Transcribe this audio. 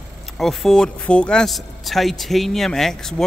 Our Ford Focus Titanium X.